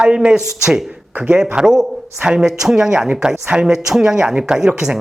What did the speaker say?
삶의 수치, 그게 바로 삶의 총량이 아닐까, 삶의 총량이 아닐까 이렇게 생각합니다.